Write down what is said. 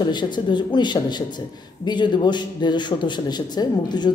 সালে এসেছে, 2019 সালে এসেছে। বিজয় দিবস 2017 সালে এসেছে। মুক্তিযুদ্ধ।